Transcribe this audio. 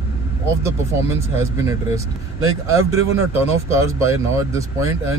Of the performance has been addressed. Like, I've driven a ton of cars by now at this point, and